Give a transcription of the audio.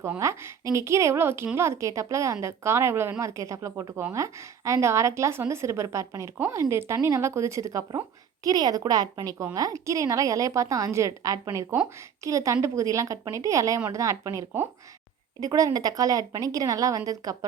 நீங்கள் கீரை எவ்வளோ வைக்கிங்களோ அதுக்கேற்றாப்புல அந்த காரம் எவ்வளோ வேணுமோ அதுக்கேற்றாப்புல போட்டுக்கோங்க. அண்ட் அரை கிளாஸ் வந்து சிறுபருப்பு ஆட் பண்ணியிருக்கோம். அண்டு தண்ணி நல்லா கொதிச்சதுக்கப்புறம் கீரையை அது கூட ஆட் பண்ணிக்கோங்க. கீரையை நல்லா இலையை பார்த்து அஞ்சு ஆட் பண்ணியிருக்கோம். கீழே தண்டு பகுதியெல்லாம் கட் பண்ணிவிட்டு இலையை மட்டும் தான் ஆட் பண்ணியிருக்கோம். இது கூட 2 தக்காளி ஆட் பண்ணி கீரை நல்லா வந்ததுக்கப்புறம்.